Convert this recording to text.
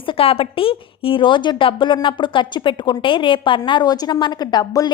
కాబట్టి ఈరోజు డబ్బులున్నప్పుడు ఖర్చు పెట్టుకుంటే రేపు అన్న రోజున మనకు డబ్బులు.